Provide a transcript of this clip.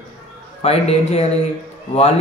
Find ఏం చేయాలి? Volume.